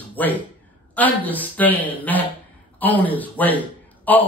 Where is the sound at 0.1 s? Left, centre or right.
Centre.